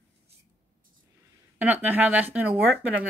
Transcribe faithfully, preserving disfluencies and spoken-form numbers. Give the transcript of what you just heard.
I don't know how that's gonna work, but I'm